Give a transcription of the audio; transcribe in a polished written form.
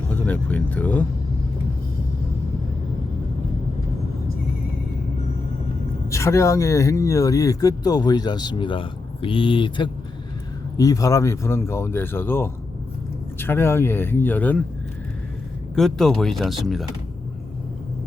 허준의 포인트. 차량의 행렬이 끝도 보이지 않습니다. 이 바람이 부는 가운데서도 차량의 행렬은 끝도 보이지 않습니다.